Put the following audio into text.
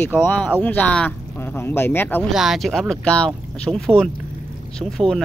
Có ống ra khoảng 7 mét, ống ra chịu áp lực cao, súng phun. Súng phun.